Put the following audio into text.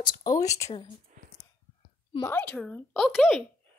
It's O's turn. My turn? Okay.